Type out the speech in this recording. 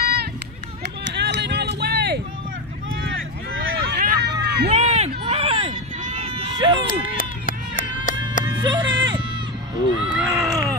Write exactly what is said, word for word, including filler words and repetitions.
Come on, Allen, all the way. Run, run. Shoot. Shoot it. Ooh.